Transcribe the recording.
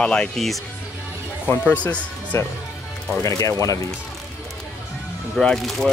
I like these coin purses, so we're gonna get one of these. Dragon.